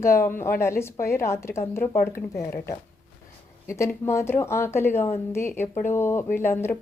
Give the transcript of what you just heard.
ఇంకా వాడు అలసిపోయి రాత్రికి అందరూ పడుకుని పోయారట. ఇతనికి మాత్రం ఆకలిగా ఉంది. ఎప్పుడో వీళ్ళందరూ.